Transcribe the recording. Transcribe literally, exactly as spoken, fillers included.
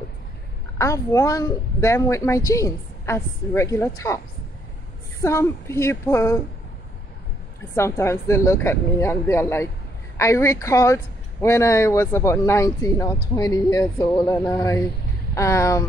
I've worn them with my jeans as regular tops. Some people, sometimes they look at me and they're like, I recalled when I was about nineteen or twenty years old, and I, um,